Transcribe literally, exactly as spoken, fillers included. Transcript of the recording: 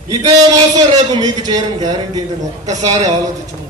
ఇదే మోసం రేపు మీకు చేయరని గ్యారంటీ ఏంటని ఒక్కసారి ఆలోచించమని.